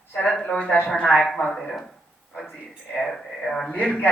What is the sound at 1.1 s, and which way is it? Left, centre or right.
Speech, centre.